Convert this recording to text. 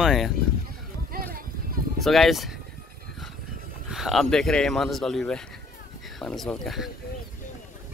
So guys आप देख रहे हैं मानसबल व्यू है, मानसबल का।